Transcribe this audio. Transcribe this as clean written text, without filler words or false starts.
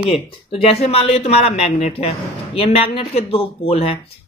तो जैसे मान लो ये तुम्हारा मैग्नेट है, ये मैग्नेट के दो पोल हैं।